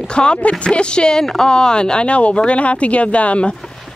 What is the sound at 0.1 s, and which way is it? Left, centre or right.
Speech, centre.